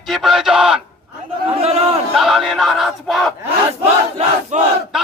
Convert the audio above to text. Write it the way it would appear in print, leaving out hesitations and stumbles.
কি প্রয়োজন? দালালি না রাজপথ? রাজপথ, রাজপথ।